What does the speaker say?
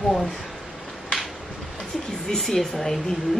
What? I think it's this year that I did.